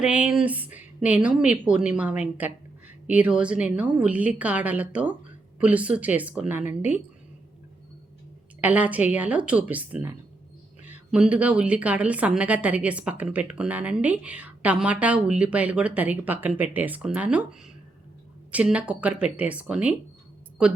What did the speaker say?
Friends, నేను మీ పూర్ణిమ వెంకట్. ఈరోజు నేను ఉల్లికాడలతో పులుసు చేసుకున్నానండి. ఎలా చేయాలో చూపిస్తున్నాను. ముందుగా ఉల్లికాడలు సన్నగా తరిగేసి పక్కన పెట్టుకున్నానండి. టమాటా ఉల్లిపాయలు కూడా తరిగి పక్కన పెట్టేసుకున్నాను. చిన్న కుక్కర్ పెట్టేసుకొని.